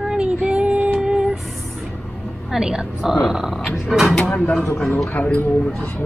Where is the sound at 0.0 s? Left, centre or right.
Centre.